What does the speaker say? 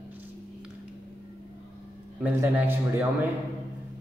मिलते हैं next video में।